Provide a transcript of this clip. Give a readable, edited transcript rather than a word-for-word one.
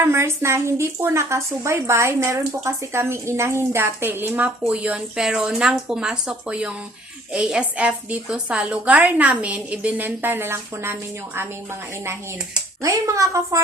Farmers na hindi po nakasubaybay, meron po kasi kaming inahin dati, lima po yun, pero nang pumasok po yung ASF dito sa lugar namin, ibinenta na lang po namin yung aming mga inahin. Ngayon, mga ka